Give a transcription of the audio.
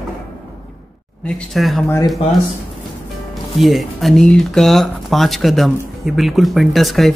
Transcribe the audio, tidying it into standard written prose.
Next है हमारे पास ये अनिल का 5 कदम। ये बिल्कुल पेंटास्काई